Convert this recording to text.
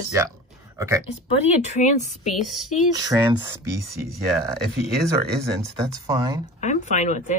Yeah. Okay. Is Buddy a transspecies? Transspecies, yeah. If he is or isn't, that's fine. I'm fine with it.